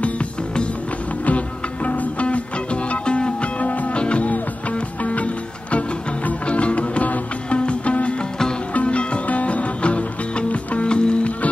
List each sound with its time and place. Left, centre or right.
0.0 s music: left
1.9 s music: left
2.2 s music: left
3.6 s music: left
3.9 s music: left